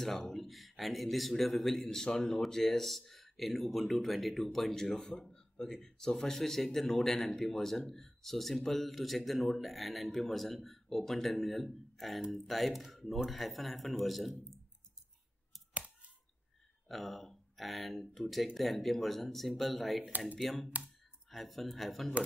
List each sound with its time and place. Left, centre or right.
0.3 s speech: centre
15.7 s scissors: right
16.8 s speech: centre